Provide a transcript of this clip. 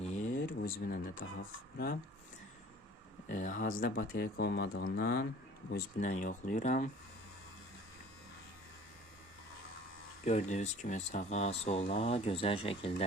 USB-lə də taxaq bura. Hazırda batareyka olmadığından USB-lə yoxlayıram. Gördüyünüz kimi sağa, sola gözəl şəkildə.